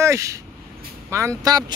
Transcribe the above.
Mantap.